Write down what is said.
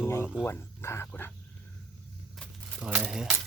ใหญ่อ้วนค่ะ พุ้นน่ะ ต่อเลยเฮ้ย